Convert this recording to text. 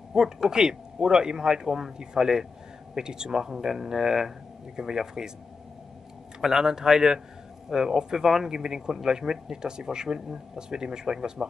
Gut, okay. Oder eben halt, um die Falle richtig zu machen, denn die können wir ja fräsen. Alle anderen Teile aufbewahren, geben wir den Kunden gleich mit, nicht, dass sie verschwinden, dass wir dementsprechend was machen.